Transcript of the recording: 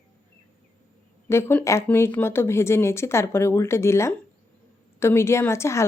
দেখুন 1 মিনিট মতো ভেজে নিয়েছি, তারপরে উল্টে দিলাম। তো মিডিয়াম আছে হালকা।